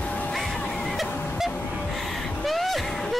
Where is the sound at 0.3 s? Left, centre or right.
Centre.